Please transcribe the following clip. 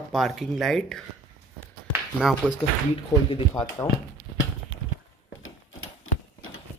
Parking light, मैं आपको इसका सीट खोल के दिखाता हूँ।